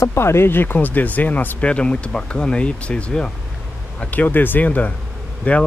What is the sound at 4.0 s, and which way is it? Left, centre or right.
Speech, left.